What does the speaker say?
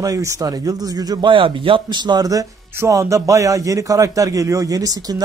3 tane yıldız gücü, bayağı bir yatmışlardı. Şu anda bayağı yeni karakter geliyor. Yeni skinler.